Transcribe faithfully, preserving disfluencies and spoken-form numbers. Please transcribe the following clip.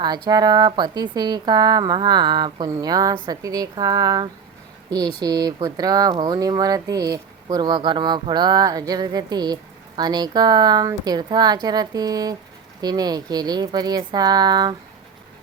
आचार पतिसेविका महापुण्य सती देखा. येशी पुत्र होऊनी मरती पूर्वकर्म फळ अर्जती अनेक तीर्थ आचरती तिने केली परियसा.